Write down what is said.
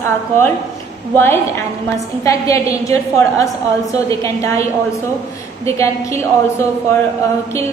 Are called wild animals. In fact, they are danger for us also. They can die also. They can kill also for kill.